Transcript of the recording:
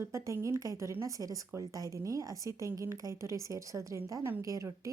ಸ್ವಲ್ಪ ತೆಂಗಿನಕಾಯಿ ತುರಿನ ಸೇರಿಸ್ಕೊಳ್ತಾ ಇದ್ದೀನಿ. ಹಸಿ ತೆಂಗಿನಕಾಯಿ ತುರಿ ಸೇರಿಸೋದ್ರಿಂದ ನಮಗೆ ರೊಟ್ಟಿ.